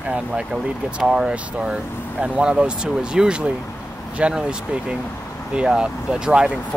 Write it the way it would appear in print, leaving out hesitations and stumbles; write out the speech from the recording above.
and like a lead guitarist, and one of those two is usually, generally speaking, the driving